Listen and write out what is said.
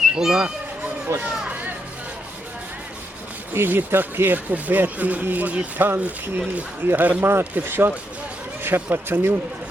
Була і літаки побиті, і танки, і гармати, все. Ще пацанів.